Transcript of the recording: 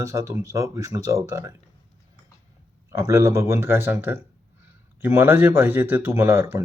हा तुमचा विष्णूचा अवतार आहे. आपल्याला भगवंत काय सांगतात की मला जे पाहिजे ते तू मला अर्पण.